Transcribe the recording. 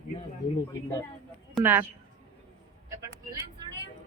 જૂનું ગિરનાર. ગિરનાર.